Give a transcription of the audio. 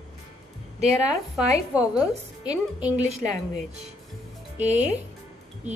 There are 5 vowels in English language. A, E,